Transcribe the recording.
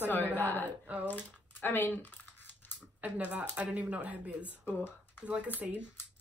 So bad. Oh. I mean, I don't even know what hemp is. Oh. Is it like a seed?